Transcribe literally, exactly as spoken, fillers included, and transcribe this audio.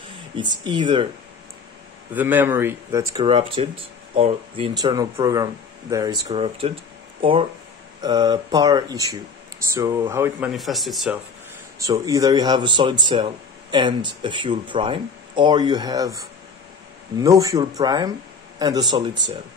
It's either the memory that's corrupted, or the internal program there is corrupted, or a power issue. So how it manifests itself. So either you have a solid cell and a fuel prime, or you have no fuel prime and a solid cell.